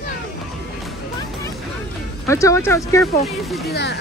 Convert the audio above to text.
Watch out, watch out, careful. I used to do that.